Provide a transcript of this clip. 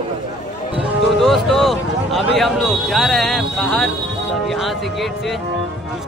तो दोस्तों अभी हम लोग जा रहे हैं बाहर, मतलब यहाँ से गेट से।